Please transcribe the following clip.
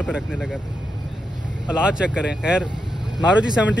पे रखने लगा था। हालात चेक करें। खैर मारो जी 70।